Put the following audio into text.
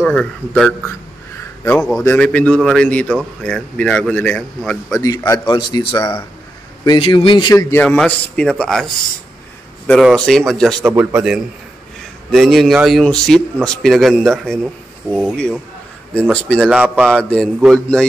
Or dark. Ewan ko. Then may pindutan na rin dito. Ayan, binago nila yan. Mga add-ons dito sa windshield. Windshield niya mas pinataas. Pero same, adjustable pa din. Then yun nga yung seat, mas pinaganda. Ayan oh, pogi oh. Then mas pinalapad. Then gold na.